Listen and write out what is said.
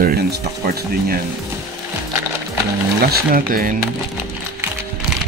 Yan, stock parts din yan. Yung last natin,